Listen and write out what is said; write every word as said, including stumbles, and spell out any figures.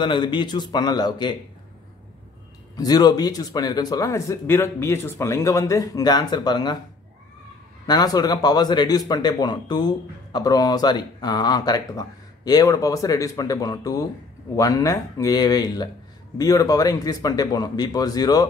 தானே இருக்குது, B choose பண்ணல. Okay, zero B choose பண்ணியிருக்கேன்னு சொல்லலாம். Zero BA choose பண்ணல. இங்கே வந்து இங்கே ஆன்சர் பாருங்க. நான் என்ன சொல்கிறேன், பவர்ஸை ரெடியூஸ் பண்ணிட்டே போகணும். டூ அப்புறம் சாரி ஆ கரெக்டு தான், ஏவோட பவர்ஸை ரெடியூஸ் பண்ணிட்டே போகணும். டூ ஒன்று, இங்கே ஏவே இல்லை. பியோட பவரை இன்க்ரீஸ் பண்ணிட்டே போகணும். B power zero.